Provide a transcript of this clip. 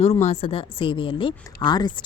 ಧನುರ್ಮಾಸದ ಸೇವೆಯಲ್ಲಿ RS.